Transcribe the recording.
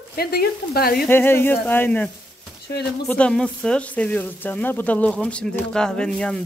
Ben de yırttım bari. He he yırt aynen. Şöyle mısır. Bu da mısır. Seviyoruz canlar. Bu da lokum. Şimdi kahvenin yanında.